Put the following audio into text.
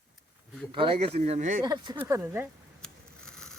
ধরাই গেছেন কেন হে? করে রে।